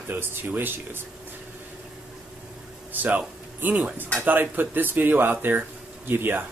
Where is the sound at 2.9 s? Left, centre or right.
Right.